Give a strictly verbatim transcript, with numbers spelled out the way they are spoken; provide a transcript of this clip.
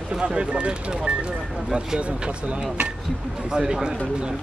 Marșează în față la Biserica Coluna.